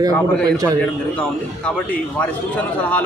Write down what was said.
ప్రాపర్గా ఏర్పాటు చేయడం జరుగుతూ ఉంది. కాబట్టి వారి సూచనలు, సలహాలు.